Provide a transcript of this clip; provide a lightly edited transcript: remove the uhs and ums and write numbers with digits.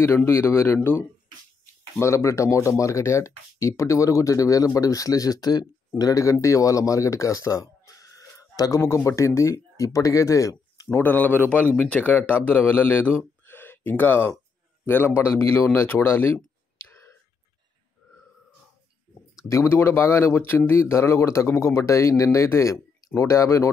2/22 Madanapalle tomato market yard. ఇప్పటి వరకు జరిగిన వేలం పాట విశ్లేషిస్తే నిన్నటి కంటే ఇవాళ మార్కెట్ కాస్త తగ్గుముఖం పట్టింది. ఇప్పటికైతే 140 రూపాయలకు మించి ఎక్కడ టాప్ ధర వెళ్ళలేదు. ఇంకా వేలం పాటలు మిగిలి ఉన్నాయి, చూడాలి. దిగుమతి కూడా బాగానే వచ్చింది, ధరలు కూడా తగ్గుముఖం పట్టాయి. నిన్నైతే 150.